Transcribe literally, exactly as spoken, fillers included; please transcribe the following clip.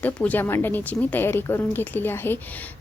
तर पूजा मांडणीची मी तयारी करून घेतलेली आहे.